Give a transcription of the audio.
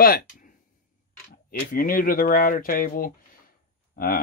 But if you're new to the router table,